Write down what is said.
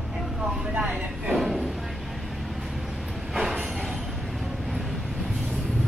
กล้องไม่ได้เลย